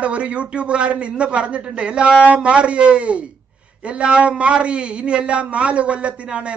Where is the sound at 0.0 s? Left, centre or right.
Right.